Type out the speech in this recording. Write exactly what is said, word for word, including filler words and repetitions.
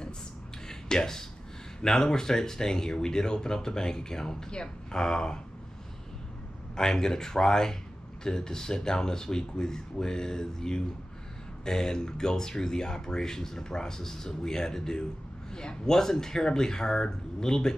Yes. Now that we're sta- staying here, we did open up the bank account. Yep. Uh, I am gonna try to, to sit down this week with, with you and go through the operations and the processes that we had to do. Yeah. Wasn't terribly hard, a little bit.